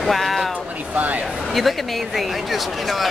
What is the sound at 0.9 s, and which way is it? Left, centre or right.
Speech, right.